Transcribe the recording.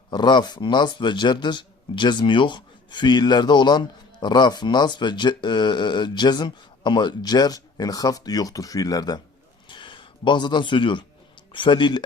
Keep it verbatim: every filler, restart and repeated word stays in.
Raf, nasb ve cerdir. Cezmi yok. Fiillerde olan raf, nasb ve ce, e, e, cezm ama cer yani haft yoktur fiillerde. Bak zaten söylüyor. Felil.